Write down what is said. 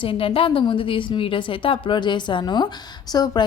ఏంటంటే అంతకుముందు తీసిన వీడియోస్ అయితే అప్లోడ్ చేశాను. సో ఇప్పుడు.